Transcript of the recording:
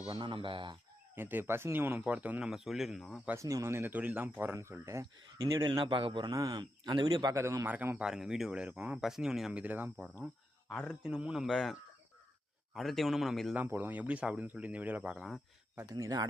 போனால் நம்ம நேற்று பசுந்தீவனம் போகிறத வந்து நம்ம சொல்லியிருந்தோம். பசுந்தீவனம் வந்து இந்த தொழில் தான் போடுறேன்னு சொல்லிட்டு. இந்த வீடியோ என்ன பார்க்க போகிறோன்னா, அந்த வீடியோ பார்க்காதவங்க மறக்காமல் பாருங்கள், வீடியோவில் இருக்கும். பசுந்தீவனம் நம்ம இதில் தான் போடுறோம். அடர் தீவனமும் நம்ம இதில் தான் போடுவோம். எப்படி சாப்பிடுன்னு சொல்லிட்டு இந்த வீடியோவில் பார்க்கலாம். பார்த்துங்க, இதான்.